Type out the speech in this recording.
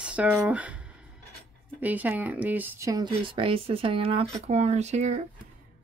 So these chain 3 spaces hanging off the corners here.